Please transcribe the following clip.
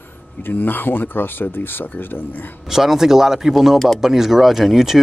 You do not want to cross-thread these suckers down there. So I don't think a lot of people know about Bunny's Garage on YouTube.